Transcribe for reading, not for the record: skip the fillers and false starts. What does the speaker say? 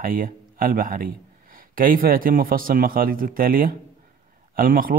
الحية البحرية. كيف يتم فصل المخاليط التالية؟ المخلوط.